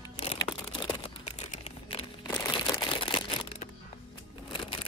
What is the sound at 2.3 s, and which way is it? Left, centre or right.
Music, centre.